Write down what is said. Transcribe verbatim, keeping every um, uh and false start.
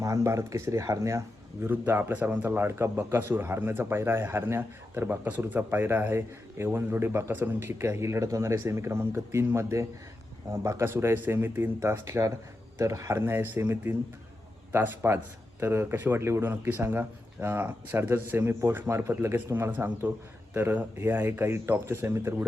महान भारत केसरी हरण्या विरुद्ध आपल्या सर्वांचा लाडका बकासूर. हरण्याचा पायरा आहे हरण्या, तर बकासूरचा पायरा आहे एवन जोडी बकासूर आणि चिक्या. ही लढत होणार आहे सेमी क्रमांक तीनमध्ये. अं, बकासूर आहे सेमी तीन तास चार, तर हरण्या आहे सेमी तीन तास पाच. तर कशी वाटली व्हिडिओ नक्की सांगा. अं, सर्जाच सेमी पोस्टमार्फत लगेच तुम्हाला सांगतो. तर हे आहे काही टॉपचे सेमी. तर व्हिडिओ.